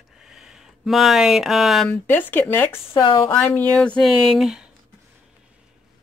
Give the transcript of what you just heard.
My biscuit mix. So I'm using